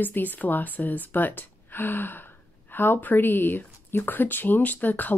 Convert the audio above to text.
Use these flosses, but how pretty. You could change the